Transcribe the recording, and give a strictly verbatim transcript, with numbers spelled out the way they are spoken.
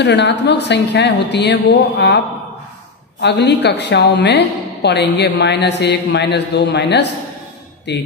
ऋणात्मक संख्याएं होती हैं वो आप अगली कक्षाओं में पढ़ेंगे, माइनस एक, माइनस दो, माइनस तीन।